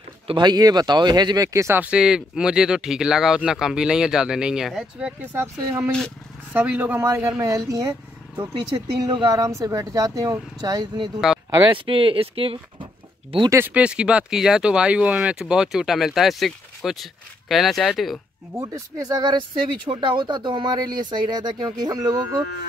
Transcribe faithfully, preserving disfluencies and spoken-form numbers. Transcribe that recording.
तो भाई ये बताओ, हैचबैक के हिसाब से मुझे तो ठीक लगा, उतना कम भी नहीं है, ज़्यादा नहीं है। हैचबैक के हिसाब से हम सभी लोग हमारे घर में हेल्दी हैं, तो पीछे तीन लोग आराम से बैठ जाते हैं, चाहे इतनी दूर। अगर इस पे इसके बूट स्पेस की बात की जाए तो भाई वो हमें बहुत छोटा मिलता है, इससे कुछ कहना चाहते हो? बूट स्पेस अगर इससे भी छोटा होता तो हमारे लिए सही रहता, क्योंकि हम लोगों को।